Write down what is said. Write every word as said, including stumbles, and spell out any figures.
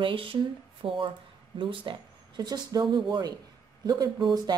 For BlueStacks. So just don't be worried. Look at BlueStacks.